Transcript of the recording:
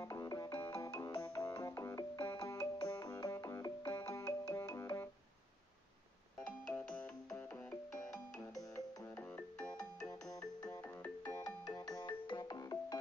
(no speech)